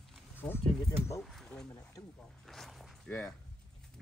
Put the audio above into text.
Want to get them bolts and gleaming that toolbox. Yeah.